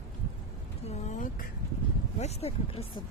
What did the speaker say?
Так. Бачите, яка красота.